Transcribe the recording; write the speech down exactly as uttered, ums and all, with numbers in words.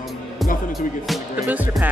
Nothing until we get to the The booster pack.